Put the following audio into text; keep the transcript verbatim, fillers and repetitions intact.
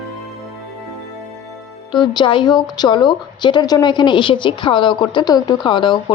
তো যাই হোক, চলো, যেটার জন্য এখানে এসেছি খাওয়া দাওয়া করতে, তো একটু খাওয়া দাওয়া।